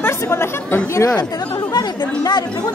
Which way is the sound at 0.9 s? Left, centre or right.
Left.